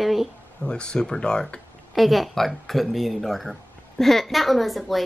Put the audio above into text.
It looks super dark. Okay. Like, couldn't be any darker. That one was a boy.